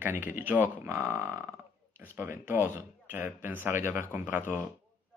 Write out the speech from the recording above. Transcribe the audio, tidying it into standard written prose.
Meccaniche di gioco, ma è spaventoso, cioè pensare di aver comprato.